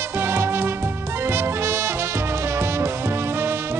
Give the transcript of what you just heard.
(no speech)